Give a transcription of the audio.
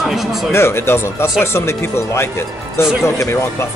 No, it doesn't. That's why so many people like it. Though, don't get me wrong,